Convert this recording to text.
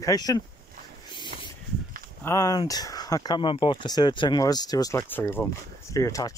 And I can't remember what the third thing was. There was like three of them, three attachments.